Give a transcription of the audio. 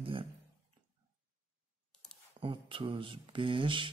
35.